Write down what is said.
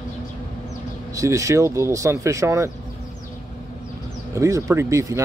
See the shield, the little sunfish on it? Now, these are pretty beefy